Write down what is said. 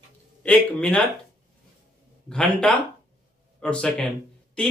एक मिनट, घंटा और सेकेंड।